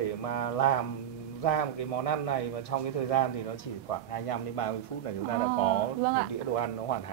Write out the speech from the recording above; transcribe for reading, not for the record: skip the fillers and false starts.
Để mà làm ra một cái món ăn này mà trong cái thời gian thì nó chỉ khoảng 25 đến 30 phút là chúng ta đã có một đĩa đồ ăn nó hoàn hảo.